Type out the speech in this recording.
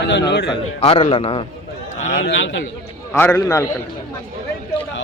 ಆರಲ್ಲನಾ? ಆರಲ್ಲಿ ನಾಲ್ಕಲ್ಲ.